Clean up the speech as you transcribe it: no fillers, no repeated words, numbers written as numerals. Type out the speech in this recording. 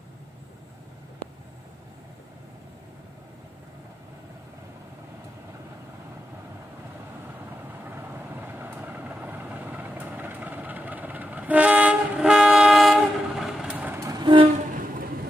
(no speech)